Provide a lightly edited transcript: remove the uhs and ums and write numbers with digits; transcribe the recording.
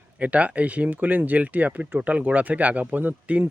এটা এই হিমকোলিন জেলটি আপনি টোটাল গোড়া থেকে আগা পর্যন্ত 3